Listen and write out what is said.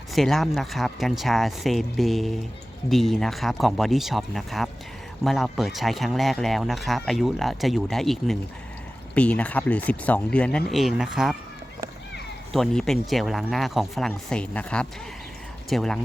เซรั่มนะครับกัญชา CBD นะครับของ Body Shop นะครับ เมื่อเราเปิดใช้ครั้งแรกแล้วนะครับ อายุจะอยู่ได้อีก 1 ปีนะครับ หรือ 12 เดือนนั่นเองนะครับ ตัวนี้เป็นเจลล้างหน้าของฝรั่งเศสนะครับ เจลล้าง